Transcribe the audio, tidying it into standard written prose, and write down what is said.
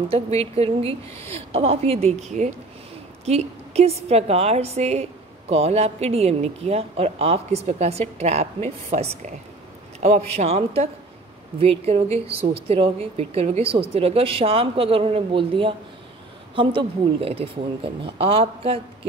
तक वेट करूँगी। अब आप ये देखिए कि किस प्रकार से कॉल आपके डीएम ने किया और आप किस प्रकार से ट्रैप में फंस गए। अब आप शाम तक वेट करोगे, सोचते रहोगे, वेट करोगे, सोचते रहोगे, और शाम को अगर उन्होंने बोल दिया हम तो भूल गए थे फ़ोन करना, आपका।